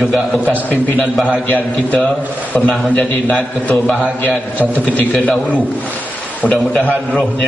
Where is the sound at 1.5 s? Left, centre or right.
Left.